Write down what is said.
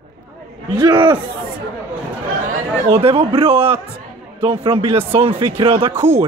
Yes! Och det var bra att de från Billesholm fick röda kort.